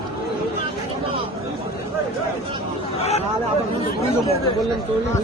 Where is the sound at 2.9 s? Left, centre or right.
Centre.